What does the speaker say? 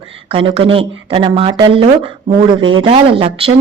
కనుకనే తన మాటల్లో మూడు వేదాల లక్షణ.